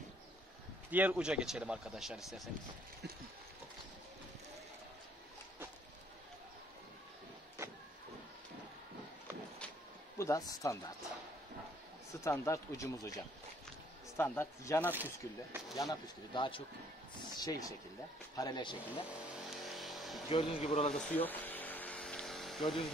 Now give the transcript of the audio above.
Diğer uca geçelim arkadaşlar isterseniz. Bu da standart. Standart ucumuz hocam. Standart yana püsküllü. Yana püsküllü. Daha çok şey şekilde, paralel şekilde. Gördüğünüz gibi buralarda su yok. Gördüğünüz